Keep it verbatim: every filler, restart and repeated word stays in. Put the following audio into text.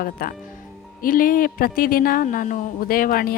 ಸ್ವಾಗತ. ಇಲ್ಲಿ ಪ್ರತಿದಿನ ನಾನು ಉದಯವಾಣಿಯ.